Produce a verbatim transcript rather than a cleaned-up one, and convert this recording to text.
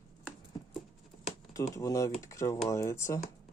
Тут вона відкривається.